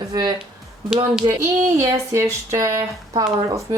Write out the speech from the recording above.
W blondzie i jest jeszcze Power of